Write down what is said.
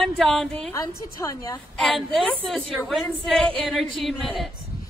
I'm Dondi. I'm Titania. And this is your Wednesday Energy Minute.